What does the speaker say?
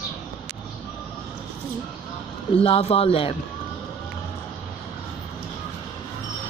Lava lamp.